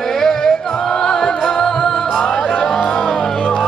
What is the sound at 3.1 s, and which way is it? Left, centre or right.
Music, left.